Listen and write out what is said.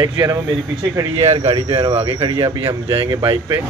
Bike जो है ना वो मेरी पीछे खड़ी है और गाड़ी जो है ना वो आगे खड़ी है। अभी हम जाएंगे बाइक पे।